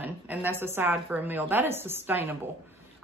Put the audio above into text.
And that's a side for a meal. That is sustainable.